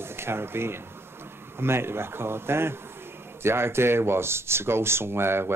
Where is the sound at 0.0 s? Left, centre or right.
Right.